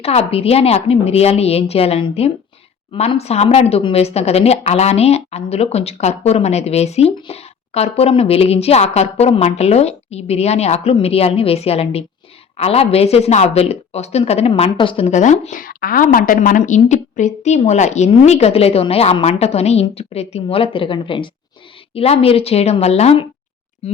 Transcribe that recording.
ఇక ఆ బిర్యానీ ఆకుని మిరియాలని ఏం చేయాలంటే, మనం సాంబ్రాణి ధూపం వేస్తాం కదండి, అలానే అందులో కొంచెం కర్పూరం అనేది వేసి కర్పూరంను వెలిగించి ఆ కర్పూరం మంటలో ఈ బిర్యానీ ఆకులు మిరియాలని వేసేయాలండి. అలా వేసేసిన ఆ వస్తుంది కదండి, మంట వస్తుంది కదా, ఆ మంటని మనం ఇంటి ప్రతి మూల ఎన్ని గదులైతే ఉన్నాయో ఆ మంటతోనే ఇంటి ప్రతి మూల తిరగండి ఫ్రెండ్స్. ఇలా మీరు చేయడం వల్ల.